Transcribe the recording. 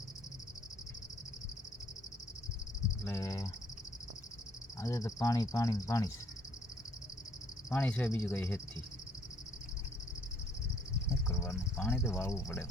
એટલે આજે તો પાણી પાણી પાણી, પાણી સિવાય બીજું કંઈ હેતથી શું કરવાનું? પાણી તો વાળવું પડે.